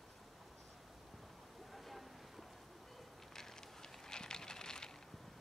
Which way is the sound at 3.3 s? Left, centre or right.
Centre.